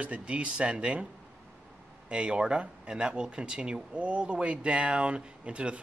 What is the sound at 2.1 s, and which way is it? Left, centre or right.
Speech, centre.